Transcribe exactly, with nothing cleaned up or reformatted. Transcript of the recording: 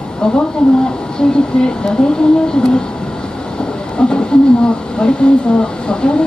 ご号車は終日女性専用車です。お客様のご理解とご協力。